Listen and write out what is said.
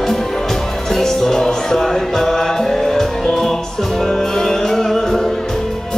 ฉันสอดสายตาแอบมองเสมอ